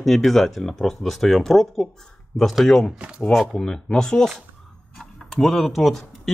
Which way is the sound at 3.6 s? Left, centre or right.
Centre.